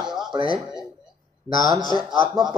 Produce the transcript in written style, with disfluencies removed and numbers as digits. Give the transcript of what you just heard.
प्रेम, ज्ञान से आत्मा।